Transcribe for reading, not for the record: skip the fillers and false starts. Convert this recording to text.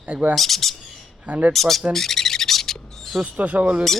একবার 100% সুস্থ সবল বেবি।